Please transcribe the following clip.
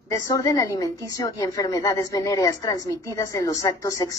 Desorden alimenticio y enfermedades venéreas transmitidas en los actos sexuales.